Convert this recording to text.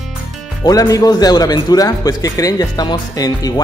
Hola amigos de Auraventura, pues ¿qué creen? Ya estamos en